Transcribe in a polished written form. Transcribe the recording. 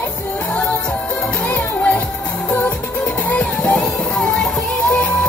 자꾸 끌려 왜 자꾸 자꾸 끌려.